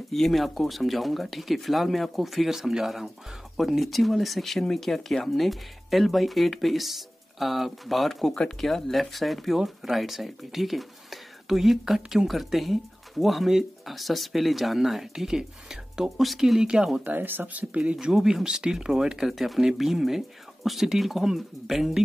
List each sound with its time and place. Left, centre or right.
0.1 s speech: centre
17.0 s speech: right
18.0 s speech: centre